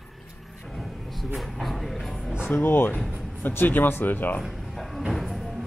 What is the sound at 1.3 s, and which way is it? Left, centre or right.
Vehicle, centre.